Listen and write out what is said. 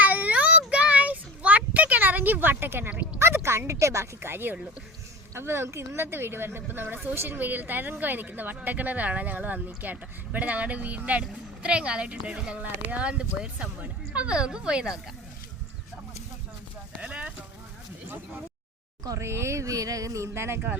Hello guys, വട്ടക്കിണറെങ്കിൽ Vattakkinar, അത് കണ്ടിട്ടേ ബാക്കി കാര്യമുള്ളൂ. അപ്പോൾ നമുക്ക് ഇന്നത്തെ വീഡിയോ വരുന്നത് ഇപ്പോൾ നമ്മുടെ സോഷ്യൽ മീഡിയയിൽ തരംഗമായി നിൽക്കുന്ന വട്ടക്കിണർ കാണാൻ ഞങ്ങൾ വന്നിരിക്കുക കേട്ടോ. ഇവിടെ ഞങ്ങളുടെ വീടിന്റെ അടുത്ത് ഇത്രയും കാലമായിട്ടുണ്ടായിട്ട് ഞങ്ങൾ അറിയാണ്ട് പോയൊരു സംഭവമാണ്. അപ്പോൾ നമുക്ക് പോയി നോക്കാം. കുറേ പേര് നീന്താനൊക്കെ.